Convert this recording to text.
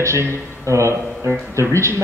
The region.